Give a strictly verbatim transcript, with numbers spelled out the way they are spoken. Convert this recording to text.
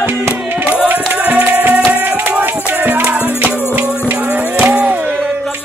हो जाए।